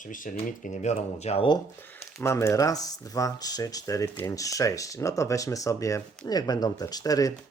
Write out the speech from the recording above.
Oczywiście limitki nie biorą udziału. Mamy raz, dwa, trzy, cztery, pięć, sześć. No to weźmy sobie, niech będą te cztery.